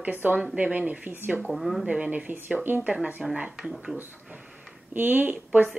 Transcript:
Que son de beneficio común, de beneficio internacional incluso. Y pues